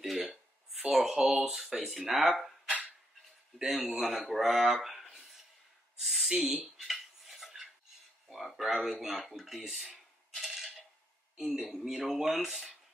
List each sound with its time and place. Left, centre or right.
0.0 s a sound: centre
0.8 s speech: centre
3.5 s speech: centre
5.1 s a sound: centre
6.4 s speech: right
6.8 s cutlery: centre
8.3 s speech: centre
10.4 s coin: centre
11.3 s speech: centre